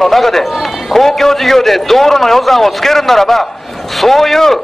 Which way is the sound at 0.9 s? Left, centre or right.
Centre.